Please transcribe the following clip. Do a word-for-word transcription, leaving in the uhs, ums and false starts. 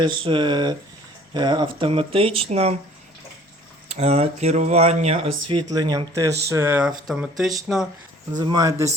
Теж е, е, автоматично. Е, Керування освітленням теж е, автоматично. Займає десь.